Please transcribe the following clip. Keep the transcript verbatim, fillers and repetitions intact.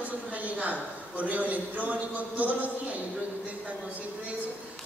Nosotros ha llegado correo electrónico todos los días, yo creo que ustedes están conscientes de eso.